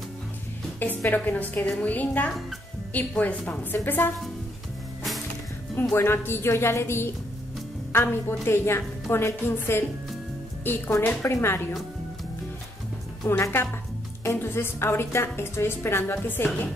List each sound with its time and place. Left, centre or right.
0.7 s a woman's voice: left
5.9 s a woman's voice: left
13.4 s a woman's voice: left